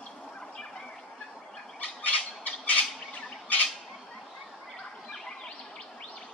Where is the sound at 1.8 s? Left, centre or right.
Left.